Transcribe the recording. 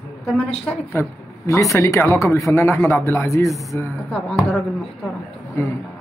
طب ما أنا اشترك. طيب لسه ليكي علاقة بالفنان أحمد عبد العزيز؟ طبعا ده راجل محترم طبعا.